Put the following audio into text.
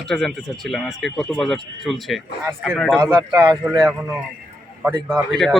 জানতে চাচ্ছিলাম আজকে কত বাজার চলছে? আজকের আপনার এটা বাজারটা আসলে এখনো সঠিকভাবে এটা।